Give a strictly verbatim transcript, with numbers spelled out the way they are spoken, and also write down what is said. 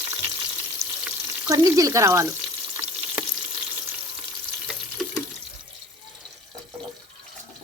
కొన్ని జీలకర్ర ఆవాలు.